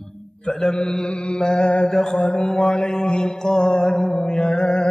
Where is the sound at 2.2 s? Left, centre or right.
Left.